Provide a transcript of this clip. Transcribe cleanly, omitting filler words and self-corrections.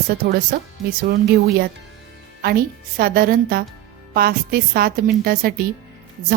असं थोडंसं मिसळून घेऊयात आणि साधारणतः 5 ते 7 मिनिटासाठी.